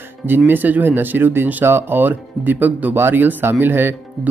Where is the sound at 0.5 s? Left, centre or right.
Right.